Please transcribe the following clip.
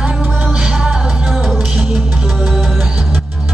I will have no keeper.